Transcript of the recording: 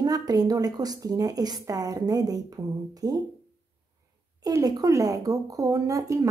Prendo le costine esterne dei punti e le collego con il